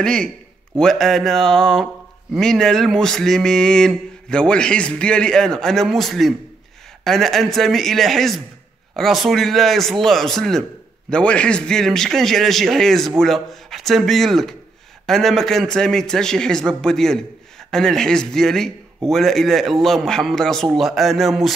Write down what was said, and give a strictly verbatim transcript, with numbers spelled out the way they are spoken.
لي وأنا من المسلمين. هذا هو الحزب ديالي، أنا أنا مسلم، أنا أنتمي إلى حزب رسول الله صلى الله عليه وسلم. هذا هو الحزب ديالي، ماشي كنجي على شي حزب ولا حتى نبين لك أنا ما كنتمي حتى شي حزب با ديالي. أنا الحزب ديالي هو لا إله إلا الله محمد رسول الله، أنا مسلم.